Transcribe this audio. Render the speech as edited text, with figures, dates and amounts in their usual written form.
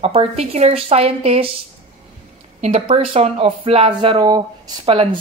A particular scientist in the person of Lazzaro Spallanzani.